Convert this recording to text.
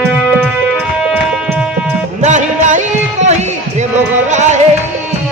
ନାହିଁ ନାହିଁ କହି ପ୍ରେମ ଗଲା ହେଇ।